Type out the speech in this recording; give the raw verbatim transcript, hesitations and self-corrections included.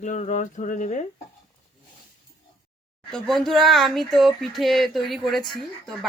এগুলো রস ধরে নেবে। তো বন্ধুরা, আমি তো পিঠে তৈরি করেছি, তো।